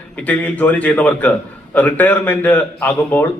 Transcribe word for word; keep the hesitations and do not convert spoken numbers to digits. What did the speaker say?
ഇറ്റലിയിൽ ജോലി ചെയ്യുന്നവർക്ക് റിട്ടയർമെന്റ് ആകുമ്പോൾ.